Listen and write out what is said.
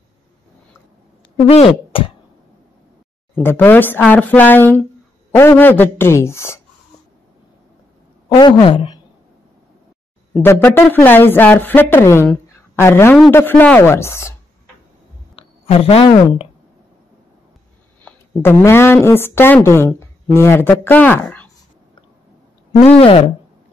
With. The birds are flying over the trees. Over. The butterflies are fluttering around the flowers. Around. The man is standing near the car. Near.